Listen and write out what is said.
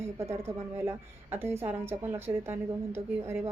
हे पदार्थ बनवायला. आता हे सारंगच्या पण लक्षात येतं आणि तो म्हणतो की अरे.